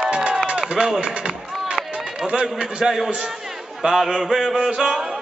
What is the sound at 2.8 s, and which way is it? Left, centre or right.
Mantra, centre.